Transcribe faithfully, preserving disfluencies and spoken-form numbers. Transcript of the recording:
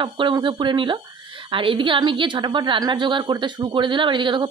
Top করে মুখে পুরে নিল। আর এদিকে আমি গিয়ে ঝটাপট রান্নার জোগাড় করতে শুরু করে দিলাম। আর এদিকে দেখো।